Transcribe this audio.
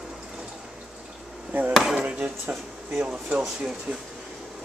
Anyway, that's what I did to be able to fill CO2.